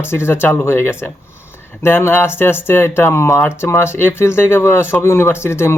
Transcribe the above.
ইউনিভার্সিটিতে চালু হয়ে গেছে। দেন আস্তে আস্তে এটা মার্চ মাস, এপ্রিল থেকে সব ইউনিভার্সিটিতে।